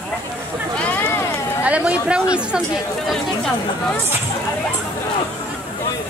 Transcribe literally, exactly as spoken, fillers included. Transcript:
Ale moje brownie jest w San Diego.